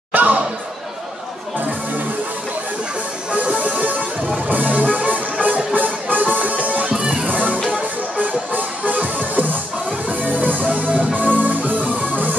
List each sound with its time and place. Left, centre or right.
0.1 s a sound: right
3.3 s music: right
6.9 s music: right
7.2 s music: right